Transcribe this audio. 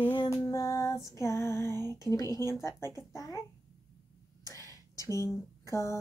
In the sky. Can you put your hands up like a star? Twinkle.